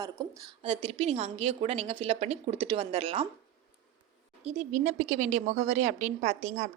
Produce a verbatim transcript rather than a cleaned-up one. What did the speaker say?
இருக்கும். அதை திருப்பி நீங்கள் அங்கேயே கூட நீங்கள் ஃபில்அப் பண்ணி கொடுத்துட்டு வந்துடலாம். இது விண்ணப்பிக்க வேண்டிய முகவரி அப்படின்னு பார்த்தீங்க.